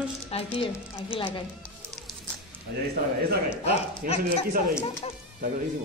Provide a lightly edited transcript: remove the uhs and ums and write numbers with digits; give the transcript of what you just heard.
Aquí, aquí la calle. Ahí está la calle, ahí está la calle. Ah, si no sale de aquí, sale ahí. Está clarísimo.